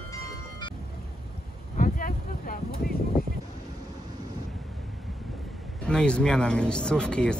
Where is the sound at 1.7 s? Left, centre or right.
Left.